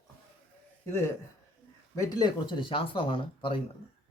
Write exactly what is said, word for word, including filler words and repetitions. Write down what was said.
ഇത് വെറ്റിലയെക്കുറിച്ചൊരു ശാസ്ത്രമാണ് പറയുന്നത്.